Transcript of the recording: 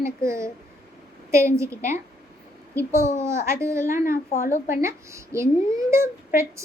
எனக்கு தெரிஞ்சுக்கிட்டேன். இப்போது அதெல்லாம் நான் ஃபாலோ பண்ண எந்த.